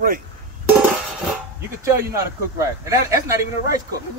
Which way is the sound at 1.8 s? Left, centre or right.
Centre.